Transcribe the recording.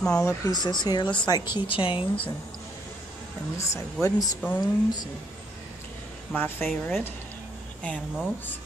Smaller pieces here, looks like keychains and looks like wooden spoons and my favorite animals.